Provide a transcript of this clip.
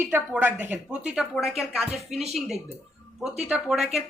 প্রতিটা প্রোডাক্ট দেখেন, প্রতিটা প্রোডাক্টের কাজের ফিনিশিং দেখবেন, প্রতিটা প্রোডাক্টের।